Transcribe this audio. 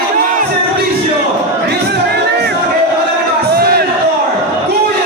Serbisyo, Mr. Sakit, walang Senator, Kuya.